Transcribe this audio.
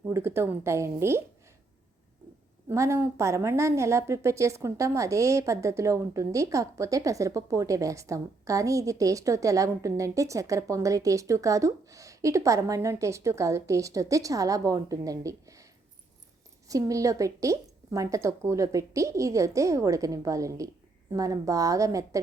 ఉడుకుతూ ఉంటాయండి. మనం పరమన్నాన్ని ఎలా ప్రిపేర్ చేసుకుంటామో అదే పద్ధతిలో ఉంటుంది. కాకపోతే పెసరపప్పు ఒకటే వేస్తాము. కానీ ఇది టేస్ట్ అయితే ఎలాగుంటుందంటే చక్కెర పొంగలి టేస్టు కాదు, ఇటు పరమాన్నం టేస్టు కాదు, టేస్ట్ అయితే చాలా బాగుంటుందండి. సిమ్మిల్లో పెట్టి మంట తక్కువలో పెట్టి ఇది అయితే ఉడకనివ్వాలండి. మనం బాగా మెత్తగా.